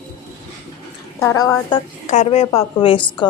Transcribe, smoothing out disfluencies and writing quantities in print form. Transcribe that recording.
తర్వాత కరివేపాకు వేసుకోవాలి.